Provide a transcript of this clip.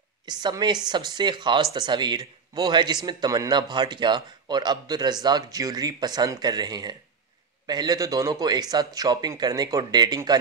इस सब में सबसे ख़ास तस्वीर वो है जिसमें तमन्ना भाटिया और अब्दुल रज़्ज़ाक ज्वेलरी पसंद कर रहे हैं। पहले तो दोनों को एक साथ शॉपिंग करने को डेटिंग का।